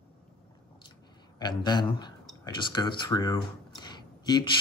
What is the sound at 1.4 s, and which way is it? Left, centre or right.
Speech, centre.